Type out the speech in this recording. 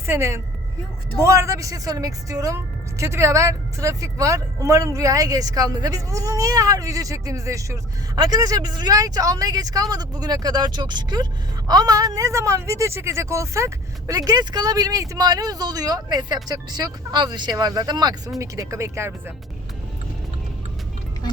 Senin. Yok. Bu arada bir şey söylemek istiyorum. Kötü bir haber, trafik var. Umarım Rüya'ya geç kalmayız. Biz bunu niye her video çektiğimizde yaşıyoruz? Arkadaşlar biz Rüya'yı hiç almaya geç kalmadık bugüne kadar çok şükür. Ama ne zaman video çekecek olsak böyle geç kalabilme ihtimalimiz oluyor. Neyse, yapacak bir şey yok. Az bir şey var zaten. Maksimum 2 dakika bekler bize.